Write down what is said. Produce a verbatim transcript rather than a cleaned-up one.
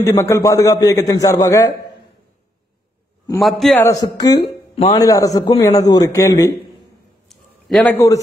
மக்கள் பாதுகாப்பு இயக்கத்தின் சார்பாக மத்திய அரசுக்கு மாநில அரசுக்கும் எனது ஒரு கேள்வி. எனக்கு ஒரு.